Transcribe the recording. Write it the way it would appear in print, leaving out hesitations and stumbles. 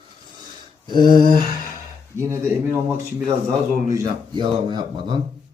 Yine de emin olmak için biraz daha zorlayacağım. Yalama yapmadan.